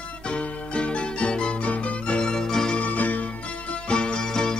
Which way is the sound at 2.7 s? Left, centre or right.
Left.